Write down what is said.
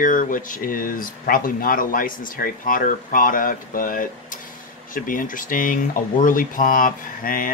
Which is probably not a licensed Harry Potter product, but should be interesting. A Whirley Pop,